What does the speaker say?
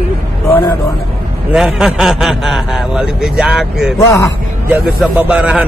Doana doana. Nah, moal dibejakeun. Wah, jaga sababarahan.